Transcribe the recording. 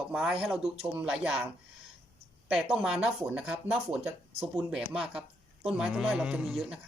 อกไม้ให้เราดูชมหลายอย่าง แต่ต้องมาหน้าฝนนะครับ หน้าฝนจะสมบูรณ์แบบมากครับ ต้นไม้ต้นไม้เราจะมีเยอะนะครับ